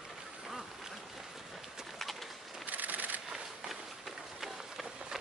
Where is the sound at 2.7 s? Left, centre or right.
Right.